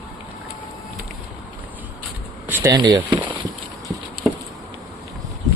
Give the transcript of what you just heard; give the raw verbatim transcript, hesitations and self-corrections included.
Stand here.